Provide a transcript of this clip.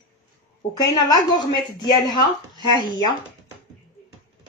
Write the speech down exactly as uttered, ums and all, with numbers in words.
وكاينه la gourmette ديالها، ها هي.